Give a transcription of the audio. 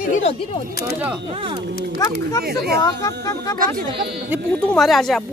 འདི་སྤུ་གུ་བཏུང་མ་རེད་ཨ་ཅག།